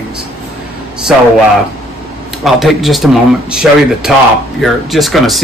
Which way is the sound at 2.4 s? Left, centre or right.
Centre.